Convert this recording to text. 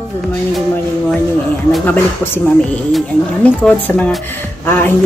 Good morning, good morning, good morning. Ayan, nagbabalik po si Mami AA ang inyong lingkod sa mga hindi